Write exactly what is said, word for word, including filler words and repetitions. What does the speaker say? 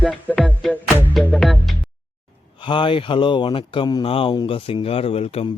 Hi, hello, வணக்கம். நான் உங்கள் சிங்கார். Welcome.